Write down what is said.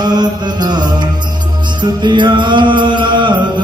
स्तुति.